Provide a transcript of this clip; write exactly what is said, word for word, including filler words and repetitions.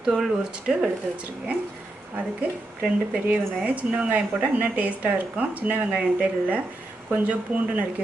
தோல் உரிச்சிட்டு எடுத்து வச்சுருக்கேன். அதுக்கு ரெண்டு பெரிய வெங்காயம், சின்ன வெங்காயம் போட்டால் இன்னும் டேஸ்ட்டாக இருக்கும். சின்ன வெங்காயம்கிட்ட இல்லை. கொஞ்சம் பூண்டு நறுக்கி.